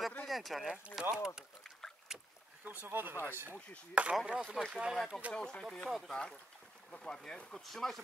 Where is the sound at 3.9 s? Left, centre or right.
Right.